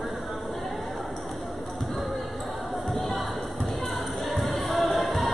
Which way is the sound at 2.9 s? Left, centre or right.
Centre.